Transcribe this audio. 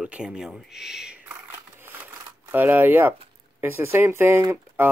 Little cameo. Shh. But yeah, it's the same thing.